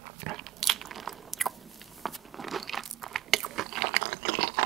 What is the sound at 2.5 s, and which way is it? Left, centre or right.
Biting, right.